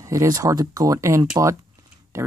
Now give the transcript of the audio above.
It is hard to go in, but there.